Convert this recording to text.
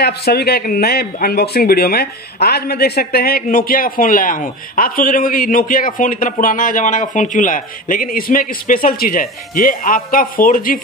आप सभी का एक नए अनबॉक्सिंग वीडियो में। आज मैं देख सकते हैं एक नोकिया का फ़ोन लाया हूं। आप सोच रहे होंगे कि नोकिया का फ़ोन इतना पुराना ज़माना का फ़ोन क्यों लाया, लेकिन इसमें एक स्पेशल चीज़ है। ये आपका 4G।